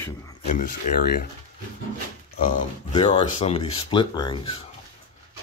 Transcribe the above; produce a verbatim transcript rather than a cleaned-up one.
In this area. Um, there are some of these split rings.